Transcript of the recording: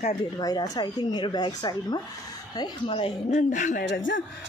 भेट भइरहेछ, I think मेरो ब्याक साइडमा है। मलाई हेर्न नि डर लागिरहेछ।